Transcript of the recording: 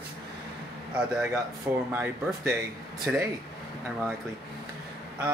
That I got for my birthday today, ironically.